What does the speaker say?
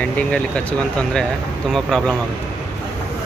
ಎಂಡಿಂಗಲ್ಲಿ ಕಚ್ಕೊಂತಂದರೆ ತುಂಬ ಪ್ರಾಬ್ಲಮ್ ಆಗುತ್ತೆ.